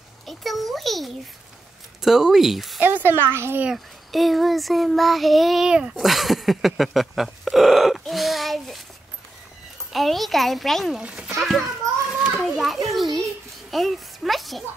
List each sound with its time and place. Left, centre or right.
0.3 s a sound: centre
2.0 s speech: centre
2.8 s a child's voice: right
3.6 s child singing: centre
9.9 s child singing: centre
11.0 s a child's voice: centre
11.3 s child singing: centre
13.7 s a child's voice: centre